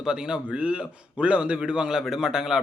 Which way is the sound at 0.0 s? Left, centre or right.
Right.